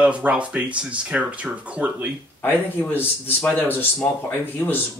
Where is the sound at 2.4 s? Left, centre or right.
Left.